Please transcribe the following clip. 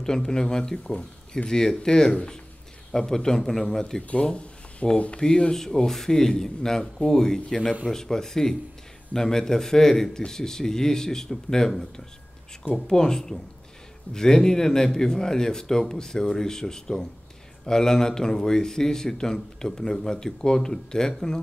Τον πνευματικό, ιδιαιτέρως από τον πνευματικό, ο οποίος οφείλει να ακούει και να προσπαθεί να μεταφέρει τις εισηγήσεις του πνεύματος. Σκοπός του δεν είναι να επιβάλλει αυτό που θεωρεί σωστό, αλλά να τον βοηθήσει το πνευματικό του τέκνο.